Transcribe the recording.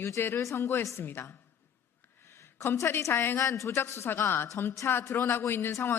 유죄를 선고했습니다. 검찰이 자행한 조작 수사가 점차 드러나고 있는 상황.